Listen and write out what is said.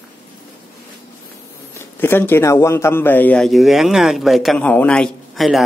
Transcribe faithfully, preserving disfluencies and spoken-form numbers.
Thì các anh chị nào quan tâm về dự án, về căn hộ này hay là